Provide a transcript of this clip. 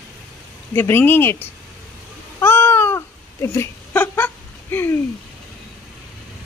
They're bringing it. Ah, they bring.